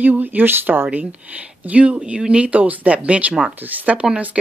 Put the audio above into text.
You're starting, you need that benchmark to step on the scale.